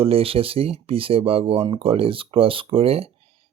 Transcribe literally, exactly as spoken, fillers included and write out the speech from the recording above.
চলে এসেছি পিছে বাগোয়ান কলেজ ক্রস করে।